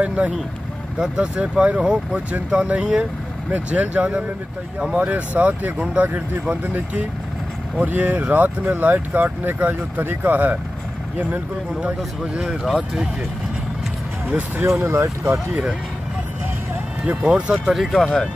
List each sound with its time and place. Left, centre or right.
0.0 s speech: right
0.9 s speech: centre; by 11.4 s right
12.6 s speech: centre
14.8 s speech: right
17.0 s speech: right
17.6 s speech: centre
18.0 s speech: centre